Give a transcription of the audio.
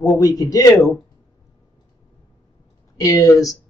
What we could do is